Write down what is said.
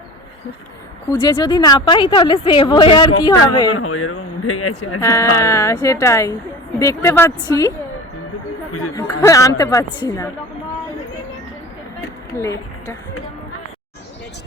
খুঁজে যদি না পাই তাহলে সেভ হয়ে আর কি হবে? যেরকম উঠে গেছে। হ্যাঁ সেটাই দেখতে পাচ্ছি, আনতে পারছি না লেকটা।